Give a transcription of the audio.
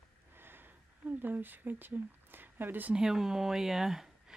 Hallo schatje. We hebben dus een heel mooi.